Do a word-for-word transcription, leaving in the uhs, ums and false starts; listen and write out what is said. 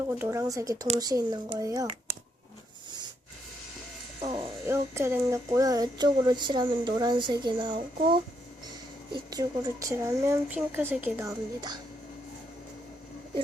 그리고 노란색이 동시에 있는 거예요. 어, 이렇게 생겼고요. 이쪽으로 칠하면 노란색이 나오고 이쪽으로 칠하면 핑크색이 나옵니다.